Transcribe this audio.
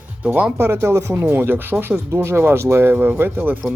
То вам перетелефонують, якщо щось дуже важливе, ви телефонуєте.